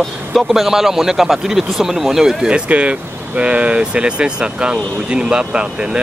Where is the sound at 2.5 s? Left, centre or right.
Right.